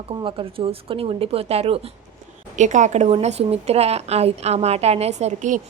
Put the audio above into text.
ఒకరు చూసుకుని ఉండిపోతారు. ఇక అక్కడ ఉన్న సుమిత్ర ఆ మాట అనేసరికి.